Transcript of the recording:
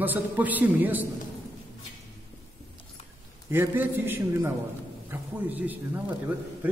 У нас это повсеместно. И опять ищем виноватых. Какой здесь виноватый?